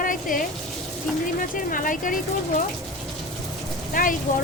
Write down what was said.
কড়াইতে চিংড়ি মাছের মালাইকারি করব, তাই গরম।